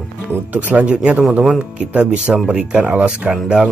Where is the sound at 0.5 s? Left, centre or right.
Right.